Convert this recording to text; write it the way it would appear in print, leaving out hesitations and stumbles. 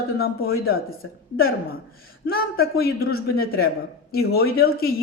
Нам погойдатися. Дарма. Нам такої дружби не треба. І гойдалки.